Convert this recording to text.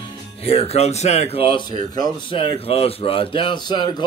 Here comes Santa Claus, here comes Santa Claus, right down Santa Claus.